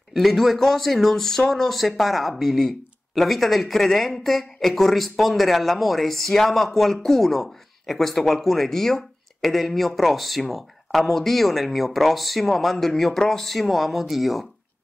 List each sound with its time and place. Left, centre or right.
0.1 s speech: centre